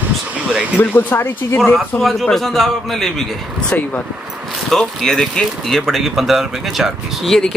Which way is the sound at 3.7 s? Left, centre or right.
Left.